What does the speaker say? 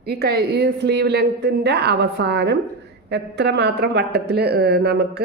ഈ സ്ലീവ് ലെങ്ത്തിന്റെ അവസാനം എത്രമാത്രം വട്ടത്തിൽ നമുക്ക്.